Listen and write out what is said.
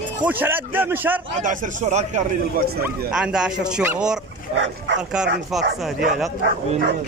خوت شحال عندها من شهر؟ عندها 10 شهور، ها ال carnet ديال ال vaccin ديالها. عندها 10 شهور، ال carnet ال vaccin ديالها.